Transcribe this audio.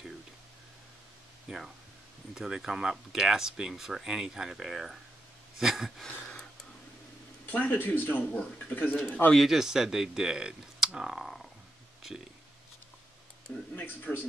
You know, until they come up gasping for any kind of air. Platitudes don't work because it... Oh, you just said they did. Oh, gee. It makes a person